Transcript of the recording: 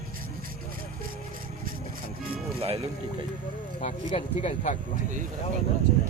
Nylon টিকাই। থাক, ঠিক আছে, ঠিক আছে, থাক।